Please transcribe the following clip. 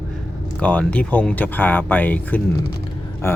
ก่อนที่พงจะพาไปขึ้น